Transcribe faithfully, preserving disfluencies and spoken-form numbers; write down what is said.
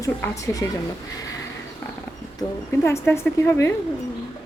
আছে সেই জন্য। তো কিন্তু আস্তে আস্তে কী হবে?